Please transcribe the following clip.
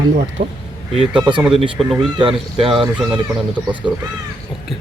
वाटतो? हे तपासामध्ये निष्पन्न होईल, त्या अनुषंगाने पण आम्ही तपास करत आहोत. ओके.